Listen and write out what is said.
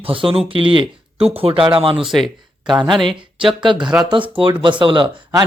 फसवणूक केलीये, तू खोटारडा माणूस आहे. कान्हाने चक्क घरातच कोर्ट बसवलं. आणि.